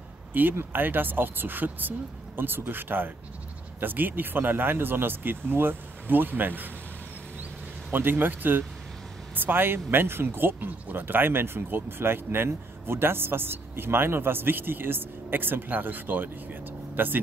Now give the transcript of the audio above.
Eben all das auch zu schützen und zu gestalten. Das geht nicht von alleine, sondern es geht nur durch Menschen. Und ich möchte zwei Menschengruppen oder drei Menschengruppen vielleicht nennen, wo das, was ich meine und was wichtig ist, exemplarisch deutlich wird. Das sind